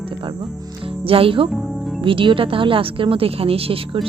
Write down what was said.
পারবো। যাই হোক, ভিডিওটা তাহলে আজকের মতো এখানেই শেষ করছি।